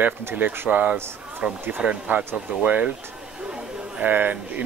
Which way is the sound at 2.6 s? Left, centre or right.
Right.